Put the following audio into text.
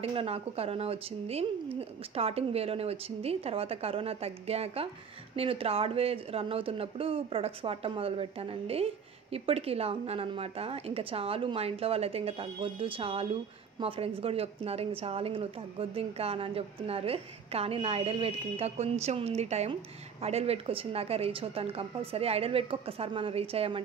స్టార్టింగ్లో నాకు కరోనా వచ్చింది, స్టార్టింగ్ వేలోనే వచ్చింది. తర్వాత కరోనా తగ్గాక నేను థర్డ్ వే రన్ అవుతున్నప్పుడు ప్రొడక్ట్స్ వాడటం మొదలుపెట్టానండి. ఇప్పటికి ఇలా ఉన్నానన్నమాట. ఇంకా చాలు, మా ఇంట్లో వాళ్ళైతే ఇంకా తగ్గొద్దు చాలు, మా ఫ్రెండ్స్ కూడా చెప్తున్నారు ఇంక చాలు, ఇంక నువ్వు తగ్గొద్దు ఇంకా అని చెప్తున్నారు. కానీ నా ఐడల్ వెయిట్కి ఇంకా కొంచెం ఉంది టైం. ఐడల్ వెయిట్కి వచ్చిన దాకా రీచ్ అవుతాను కంపల్సరీ. ఐడల్ వెయిట్కి ఒక్కసారి మనం రీచ్ అయ్యామంటే.